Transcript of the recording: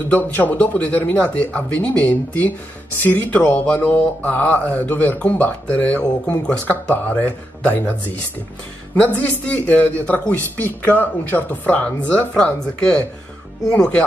Diciamo, dopo determinati avvenimenti si ritrovano a dover combattere o comunque a scappare dai nazisti. Nazisti tra cui spicca un certo Franz che è uno che ha